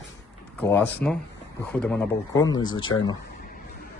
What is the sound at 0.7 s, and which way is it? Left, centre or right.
A man's voice, centre.